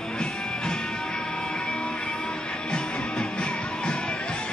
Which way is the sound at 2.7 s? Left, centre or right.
Left.